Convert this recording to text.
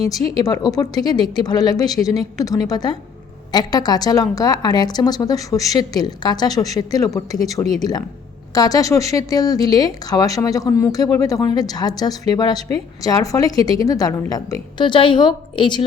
নিয়েছি। এবার ওপর থেকে দেখতে ভালো লাগবে সেই জন্য একটু ধনেপাতা, একটা কাঁচা লঙ্কা আর এক চামচ মতো সর্ষের তেল, কাঁচা সর্ষের তেল ওপর থেকে ছড়িয়ে দিলাম। কাঁচা সর্ষের তেল দিলে খাওয়ার সময় যখন মুখে পড়বে তখন একটা ঝাঁঝ ঝাঁঝ ফ্লেভার আসবে, যার ফলে খেতে কিন্তু দারুণ লাগবে। তো যাই হোক, এই ছিল।